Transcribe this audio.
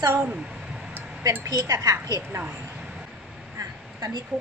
ส้ม เป็นพริกอะค่ะเผ็ดหน่อย อ่ะตอนนี้คลุก